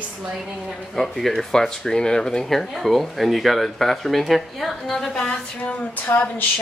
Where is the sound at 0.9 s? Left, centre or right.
Centre.